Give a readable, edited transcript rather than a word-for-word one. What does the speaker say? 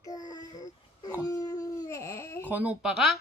네. 건우 오빠가?